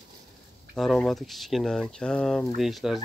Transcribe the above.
Daromadi kichkina, kam deyishlaringiz.